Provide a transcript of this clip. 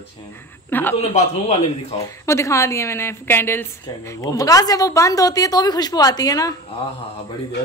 ये तुमने बाथरूम वाले भी दिखाओ। वो दिखा दिए मैंने कैंडल्स। वो जब वो बंद होती है तो भी खुशबू आती है ना। हाँ, बड़ी देर।